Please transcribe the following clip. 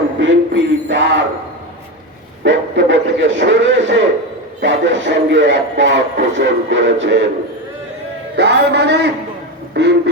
BNP তার বক্তব্য থেকে সরে এসে তাদের সঙ্গে একমত পোষণ করেছেন। তার মানে বিএনপি।